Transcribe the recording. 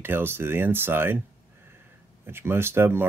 Details to the inside, which most of them